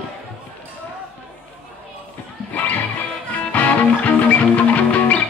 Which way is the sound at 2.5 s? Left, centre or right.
Left.